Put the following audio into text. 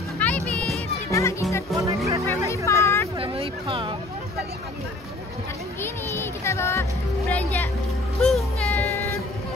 Hai Bib, kita lagi ke Family Park. Family Park. Hari ini kita bawa belanja bunga.